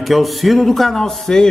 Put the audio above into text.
Aqui é o Ciro do canal Seja.